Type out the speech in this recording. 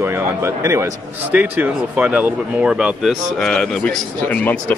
Going on. But anyways, stay tuned. We'll find out a little bit more about this in the weeks and months to